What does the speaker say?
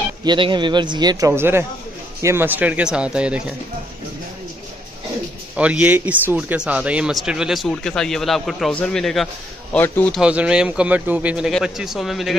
ये देखें व्यूअर्स, ये ट्राउज़र है, ये मस्टर्ड के साथ है, ये देखें, और ये इस सूट के साथ है, ये मस्टर्ड वाले सूट के साथ ये वाला आपको ट्राउज़र मिलेगा। और 2000 में ये मुकम्मल 2 पीस मिलेगा, 2500 में मिलेगा।